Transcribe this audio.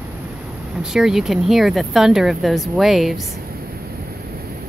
I'm sure you can hear the thunder of those waves.